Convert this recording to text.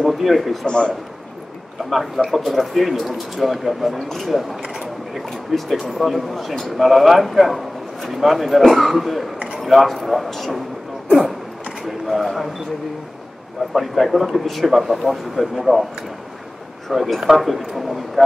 Devo dire che insomma la fotografia è in evoluzione permanente, le conquiste continuano sempre, ma la Leica rimane veramente un pilastro assoluto della qualità. È quello che diceva a proposito del negozio, cioè del fatto di comunicare.